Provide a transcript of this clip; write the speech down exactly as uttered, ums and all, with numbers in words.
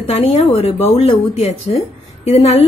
தனியாக ஒரு பவுலில் ஊற்றியாச்சு. இது நல்லா